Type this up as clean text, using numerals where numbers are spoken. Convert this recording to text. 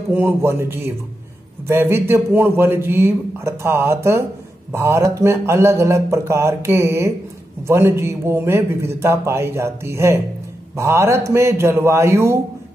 वन्यजीव। वैविध्यपूर्ण वन्यजीव अर्थात भारत में अलग अलग प्रकार के वन्य जीवों में विविधता पाई जाती है। भारत में जलवायु।